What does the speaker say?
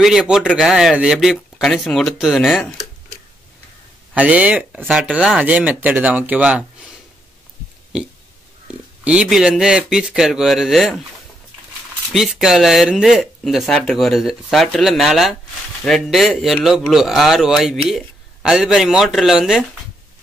Video போட்டிருக்கேன், அது எப்படி கனெக்ஷன் கொடுத்ததுன்னு. அதே சாட்டர் தான், அதே மெத்தடு தான், ஓகேவா? இபிலேருந்து பீஸ்கருக்கு வருது, பீஸ்கரில் இருந்து இந்த சாட்டருக்கு வருது. சாட்டரில் மேலே red, yellow, blue, RYB. அது மாதிரி மோட்டரில் வந்து.